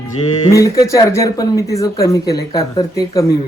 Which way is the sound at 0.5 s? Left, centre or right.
Centre.